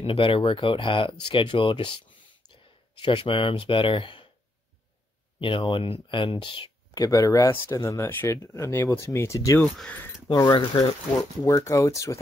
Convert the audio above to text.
In a better workout schedule, just stretch my arms better, you know, and get better rest, and then that should enable to me to do more workouts.